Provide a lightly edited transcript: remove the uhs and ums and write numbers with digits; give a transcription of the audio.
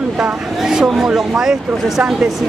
Somos los maestros cesantes y